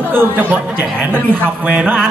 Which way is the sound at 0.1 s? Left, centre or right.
Right.